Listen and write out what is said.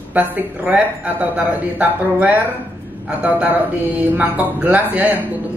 plastik wrap atau taruh di Tupperware atau taruh di mangkok gelas ya yang tutup.